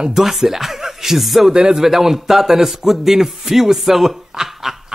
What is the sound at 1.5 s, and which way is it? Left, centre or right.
Speech, centre.